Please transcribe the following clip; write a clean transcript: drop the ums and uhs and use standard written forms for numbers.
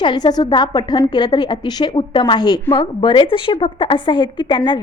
चालिसा सुद्धा पठण केलं तरी अतिशय उत्तम आहे. मग बरेचसे भक्त असे आहेत की त्यांना